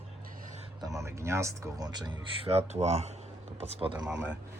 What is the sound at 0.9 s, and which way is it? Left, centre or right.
Speech, centre.